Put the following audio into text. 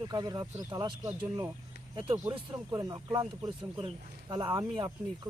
কাদের রাত্রে তালাশ করার জন্য এত পরিশ্রম করেন, অক্লান্ত পরিশ্রম করেন, তাহলে আমি আপনি।